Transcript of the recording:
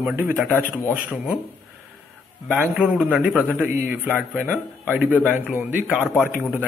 అండి with attached washroom. Bank loan కూడా ఉందండి. ప్రజెంట్ ఈ ఫ్లాట్ పైన ఐడిబిఐ బ్యాంక్ లో ఉంది. కార్ పార్కింగ్ ఉంటుంది.